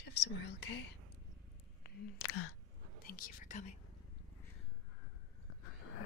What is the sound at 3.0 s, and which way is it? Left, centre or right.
Speech, left.